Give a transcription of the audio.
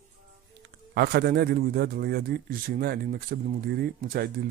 عقد نادي الوداد الرياضي اجتماع للمكتب المديري متعدد.